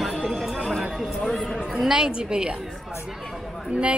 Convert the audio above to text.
नहीं जी भैया, नहीं।